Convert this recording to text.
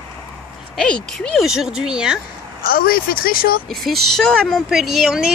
Eh, il cuit aujourd'hui, hein? Ah oui, il fait très chaud. Il fait chaud à Montpellier. On est